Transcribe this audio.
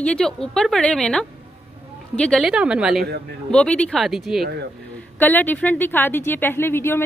ये जो ऊपर पड़े हुए हैं ना, ये गले दामन वाले, वो भी दिखा दीजिए, एक कलर डिफरेंट दिखा दीजिए। पहले वीडियो में।